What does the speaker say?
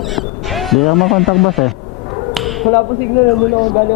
Di ka makontak, boss eh. Wala po signal, nandun ako galing.